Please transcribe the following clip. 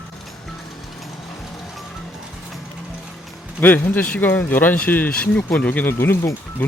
네, 현재 시간 11시 16분. 여기는 논현동.